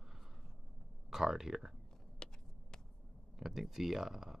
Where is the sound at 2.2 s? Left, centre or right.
Centre.